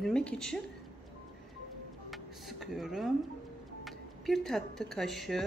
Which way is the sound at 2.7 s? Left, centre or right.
Centre.